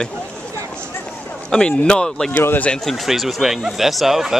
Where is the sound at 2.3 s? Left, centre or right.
Left.